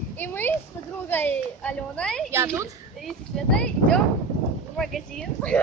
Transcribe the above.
И мы с подругой Аленой Я тут. И со Светой идем в магазин.